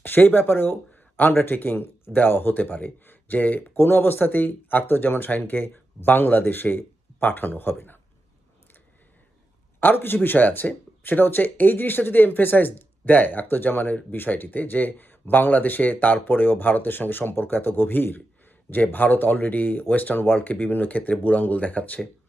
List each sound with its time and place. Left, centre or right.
0.0 s speech: left
9.8 s speech: left